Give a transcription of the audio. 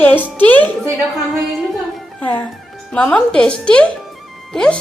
Tasty. সেটা খান হয়ে গেছিল তো। হ্যাঁ মামাম, টেস্টি।